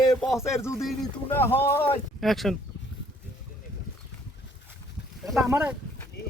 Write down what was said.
বসের যদি ঋতু না হয়। অ্যাকশন। আমার।